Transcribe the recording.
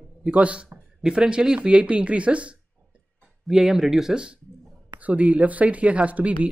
Because differentially, if VIP increases, VIM reduces. So the left side here has to be VI.